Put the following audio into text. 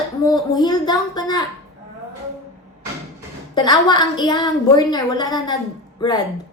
Mo heal down pa na. Tanawa ang iyahang burner, wala na nag red.